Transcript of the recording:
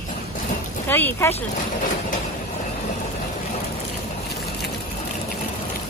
可以开始。